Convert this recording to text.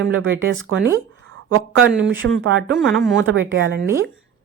పెట్టేసుకొని ఒక్క నిమిషం పాటు మనం మూత పెట్టేయాలండి.